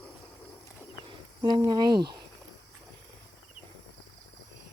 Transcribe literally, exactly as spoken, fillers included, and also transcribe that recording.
นั่นไง